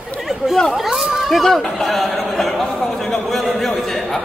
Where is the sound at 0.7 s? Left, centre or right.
Centre.